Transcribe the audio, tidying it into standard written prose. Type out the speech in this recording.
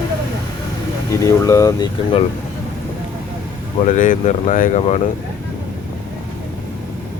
ഇനിയുള്ള നീക്കങ്ങൾ വളരെ നിർണായകമാണ്.